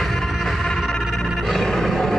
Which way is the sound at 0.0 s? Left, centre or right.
Centre.